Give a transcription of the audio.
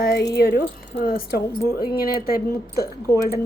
ഈ ഒരു സ്റ്റോൺ, ഇങ്ങനത്തെ മുത്ത്, ഗോൾഡൻ.